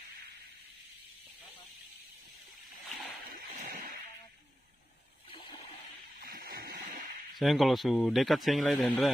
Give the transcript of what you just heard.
Seng, kalo su dekat seng lai, Hendra.